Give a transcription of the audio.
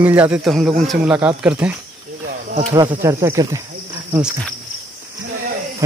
मिल जाते तो हम लोग उनसे मुलाकात करते हैं और थोड़ा सा चर्चा करते हैं। नमस्कार।